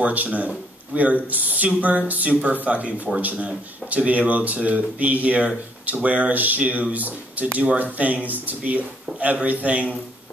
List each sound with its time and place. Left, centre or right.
0.0 s speech: right